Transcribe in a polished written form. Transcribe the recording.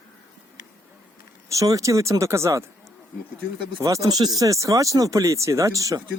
Що ви хотіли цим доказати? Ну, хотіли тебе У вас там щось схвачено в поліції, да, чи що? Хотіли.